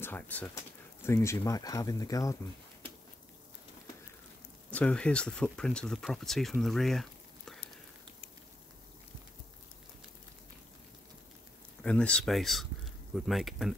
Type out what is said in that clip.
Types of things you might have in the garden. So here's the footprint of the property from the rear. And this space would make an